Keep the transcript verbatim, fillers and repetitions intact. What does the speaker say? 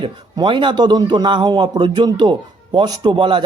ময়না তদন্ত না হওয়া পর্যন্ত স্পষ্ট বলা।